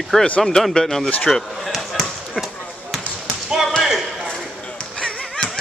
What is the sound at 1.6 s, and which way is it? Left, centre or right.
Basketball bounce, centre.